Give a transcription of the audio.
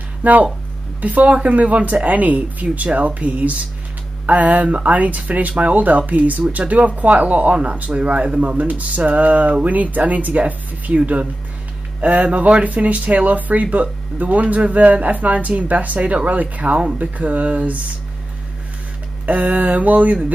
Now, before I can move on to any future LPs, I need to finish my old LPs, which I do have quite a lot on actually right at the moment, so I need to get a few done. I've already finished Halo 3, but the ones with F19 Best, they don't really count because, well,